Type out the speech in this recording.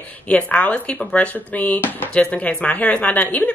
Yes, I always keep a brush with me just in case my hair is not done. Even if